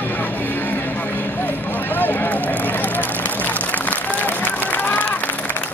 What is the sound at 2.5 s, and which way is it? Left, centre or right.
Run, left.